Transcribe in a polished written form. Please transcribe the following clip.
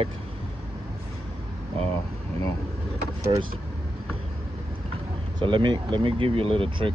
You know, first. So let me give you a little trick.